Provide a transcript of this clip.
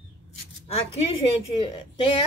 Aqui, gente, tem